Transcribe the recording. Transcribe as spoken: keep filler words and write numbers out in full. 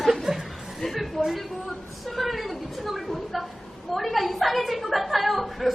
입을 벌리고 침을 흘리는 미친놈을 보니까 머리가 이상해질 것 같아요.